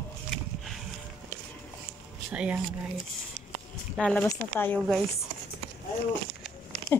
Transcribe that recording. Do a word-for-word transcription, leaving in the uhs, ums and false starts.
So, ayan guys. Lalabas na tayo guys.